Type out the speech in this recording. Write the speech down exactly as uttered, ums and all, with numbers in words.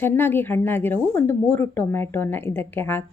ಚೆನ್ನಾಗಿ ಹಣ್ಣಾಗಿರೋವು ಒಂದು ಮೂರು ಟೊಮ್ಯಾಟೊನ ಇದಕ್ಕೆ ಹಾಕಿ.